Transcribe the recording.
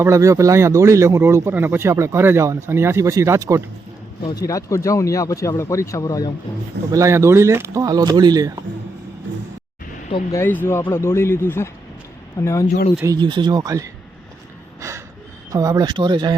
આપણે બે પહેલાં અહીંયા દોડી લેવું રોડ ઉપર અને પછી આપણે ઘરે જવાનું છે અને ત્યાંથી પછી રાજકોટ. તો પછી રાજકોટ જાઉં ને ત્યાં પછી આપણે પરીક્ષા ભરવા જાઉં. તો પહેલાં અહીંયા દોડી લે. તો હાલો દોડી લે. તો ગાઈઝ, જો આપણે દોડી લીધું છે અને અંજવાળું થઈ ગયું છે, જો ખાલી. હવે આપણે સ્ટોરેજ અહીંયા.